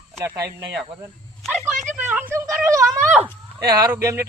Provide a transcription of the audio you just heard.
એટલે ટાઈમ નહીં આખો તને. અરે કોઈ આમ કેમ કરો છો? આમ આવો. એ હારું, 2 મિનિટ.